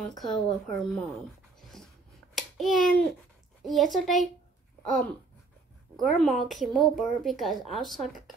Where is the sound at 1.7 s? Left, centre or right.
Centre.